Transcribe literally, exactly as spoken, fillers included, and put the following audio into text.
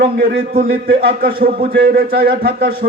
রঙের তুলিতে আকাশ সবুজের ছায়া ঢাকা।